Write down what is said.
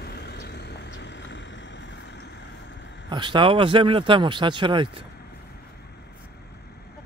A šta ova zemlja tamo, šta će raditi?